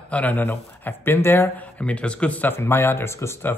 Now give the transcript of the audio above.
No, no, no, no. I've been there. I mean, there's good stuff in Maya, there's good stuff